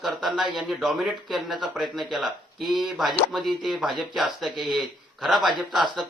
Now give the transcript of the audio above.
करताना यांनी डॉमिनेट करण्याचा प्रयत्न केला की भाजपमध्ये ते भाजपचे हस्तक हे, खरा भाजपचा हस्तक.